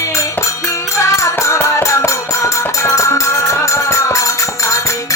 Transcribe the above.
జీవాధారము కాదా.